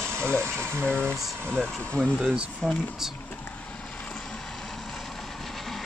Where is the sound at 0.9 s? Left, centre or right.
Left.